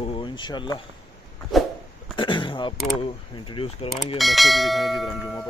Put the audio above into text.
तो इंशाअल्लाह आपको इंट्रोड्यूस करवाएंगे, मस्जिद भी दिखाएंगे जिधर हम जुम्मा।